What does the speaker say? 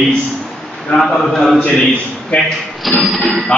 意思，让它大部分都路线的意思，OK。